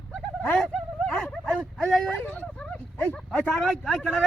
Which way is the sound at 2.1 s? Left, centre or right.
Left.